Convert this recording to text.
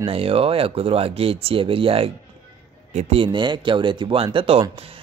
Nayo ya kwithirwa agicieberia gitine kia ureti bwa nteto.